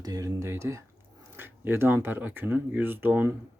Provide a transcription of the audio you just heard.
Değerindeydi. 7 amper akünün %10.